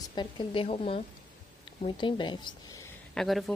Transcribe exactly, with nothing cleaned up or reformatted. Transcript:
Espero que ele dê romã muito em breve. Agora eu vou